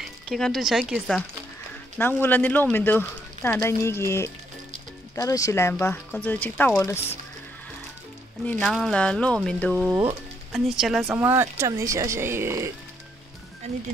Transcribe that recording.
ཁྱེད་གང་འགྲོ་བྱ་སྐྱེས་ས། ནང་འུ་ལ་ནི་གློག་མི་འདུག་ད་ད་ཉིད་ཀྱི་ལྟ་རོགས་བྱེད་ལ་ཡིན་པ་ཁོ་ཚོ་གཅིག་ལྟ་འོ་ལ། ཨ་ནི་ནང་ལ་གློག་མི་འདུག་ཨ་ནི་ཅ་ལག་ཚང་མ་བཀྲམ་ནས་བཞག་བཞག་ཡོད། ཨ་ནི་འདི།